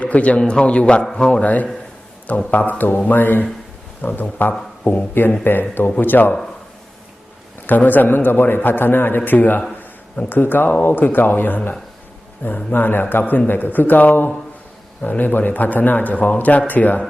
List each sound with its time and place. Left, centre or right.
0.0 s a man's voice: left
4.8 s speech: left
5.5 s a man's voice: left
7.7 s a man's voice: left